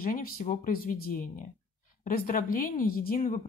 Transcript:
Всего произведения. Раздробление единого.